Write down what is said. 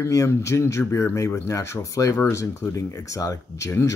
Premium ginger beer made with natural flavors, including exotic ginger.